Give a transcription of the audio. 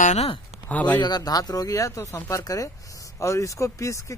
है ना। हाँ भाई, अगर धात रोगी है तो संपर्क करे और इसको पीस के।